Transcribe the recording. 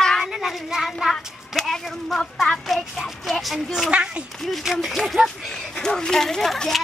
Na na na na. Better mo pape kake and you. You the middle.